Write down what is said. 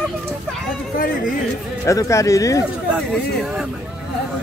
É do Cariri. É do Cariri? É do Cariri.